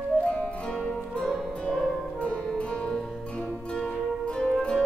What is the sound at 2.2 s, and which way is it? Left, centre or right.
Music, centre.